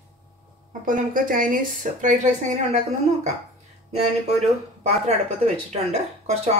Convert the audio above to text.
അപ്പോൾ നമുക്ക് Chinese fried rice എങ്ങനെ ഉണ്ടാക്കുന്നത് നോക്കാം. ഞാനിപ്പോൾ ഒരു പാത്രം അടുപ്പത്ത് വെച്ചിട്ടുണ്ട്. കുറച്ച്